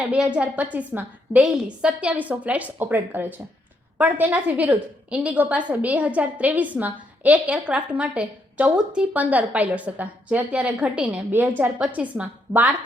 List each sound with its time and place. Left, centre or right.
0.0 s a woman's voice: centre
1.4 s a woman's voice: centre